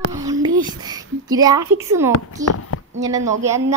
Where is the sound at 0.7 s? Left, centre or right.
Centre.